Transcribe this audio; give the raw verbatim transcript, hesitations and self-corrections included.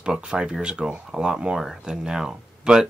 Book five years ago a lot more than now. But